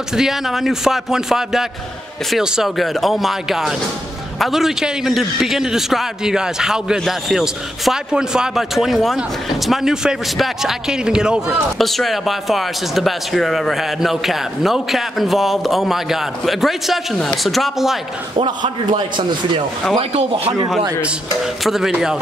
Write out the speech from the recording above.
To the end on my new 5.5 deck. It feels so good. Oh my God. I literally can't even begin to describe to you guys how good that feels. 5.5 by 21. It's my new favorite specs. I can't even get over it. But straight up, by far, this is the best scooter I've ever had. No cap. No cap involved. Oh my God. A great session though, so drop a like. I want 100 likes on this video. Like over 100 likes for the video.